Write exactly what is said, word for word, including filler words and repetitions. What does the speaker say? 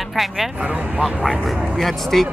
Prime rib? I don't want prime rib. We had steak.